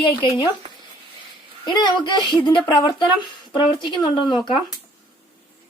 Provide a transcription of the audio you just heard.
ആയി കഴിഞ്ഞു. ഇനി നമുക്ക് ഇതിന്റെ പ്രവർത്തിക്കുന്നുണ്ടോ എന്ന് നോക്കാം.